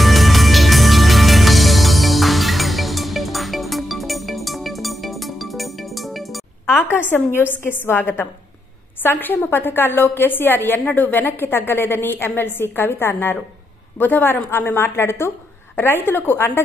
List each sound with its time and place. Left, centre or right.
0.0 s music: centre
7.6 s a woman's voice: left
10.8 s a woman's voice: left
13.9 s a woman's voice: left
14.8 s a woman's voice: left
15.7 s a woman's voice: left